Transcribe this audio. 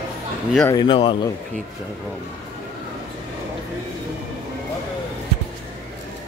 You already know I love Pizza Roma.